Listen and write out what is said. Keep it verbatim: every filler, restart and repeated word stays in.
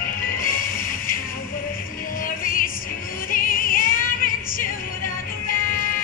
Power flurries through the air into the ground.